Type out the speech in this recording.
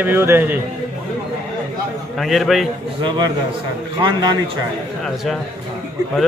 Review दें जी जहांगीर भाई। ज़बरदस्त सर, खानदानी चाय। अच्छा।